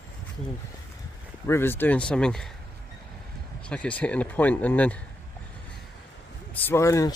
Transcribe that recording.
The river's doing something. It's like it's hitting a point and then swirling and